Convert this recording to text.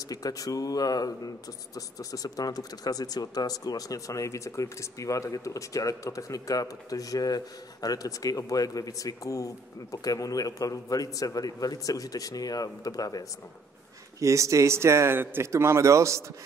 Pikachu a to jste se ptal na tu předcházející otázku, vlastně co nejvíc jako přispívá, tak je to určitě elektrotechnika, protože elektrický obojek ve výcviku Pokémonů je opravdu velice, velice, velice užitečný a dobrá věc. No. Jistě, jistě, těch tu máme dost.